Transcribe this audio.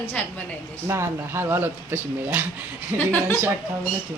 શાક બનાવી દઈશ. ના ના, હારું હાલો તો પછી મળ્યા. રીંગણાનું શાક ખાવું નથી.